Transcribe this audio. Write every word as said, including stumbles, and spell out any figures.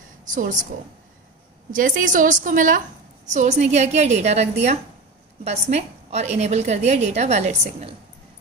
Source को। जैसे ही source को मिला, सोर्स ने क्या किया, डेटा रख दिया बस में और इनेबल कर दिया data valid signal.